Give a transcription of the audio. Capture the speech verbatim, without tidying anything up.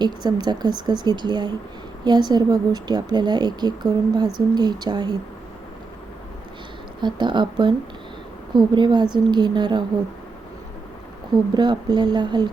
एक चमचा खसखस घेतली आहे. या सर्व गोष्टी आपल्याला एक एक करून भाजून घ्यायच्या आहेत. आता आपण खोबरे भाजून घेणार आहोत. खोबरं आपल्याला हलकं.